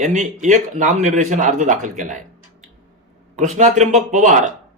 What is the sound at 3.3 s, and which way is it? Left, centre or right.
A man's voice, right.